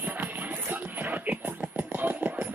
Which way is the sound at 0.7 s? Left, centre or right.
Right.